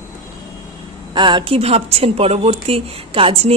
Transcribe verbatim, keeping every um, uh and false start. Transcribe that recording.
কি ভাবছেন পরবর্তী কাজ নিয়ে?